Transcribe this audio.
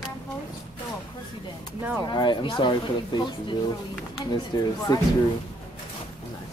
Post? No, of course you did. No. Alright, I'm sorry for the face reveal, Mr. Six Room.